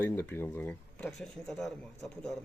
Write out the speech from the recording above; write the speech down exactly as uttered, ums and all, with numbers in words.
Inne pieniądze, nie? Praktycznie za darmo, za pół darmo.